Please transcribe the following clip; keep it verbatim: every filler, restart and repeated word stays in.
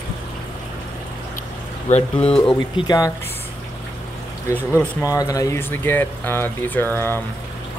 Red blue Obi Peacocks. These are a little smaller than I usually get. Uh, these are um,